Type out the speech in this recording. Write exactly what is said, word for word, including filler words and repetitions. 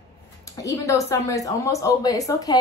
Even though summer is almost over, it's okay.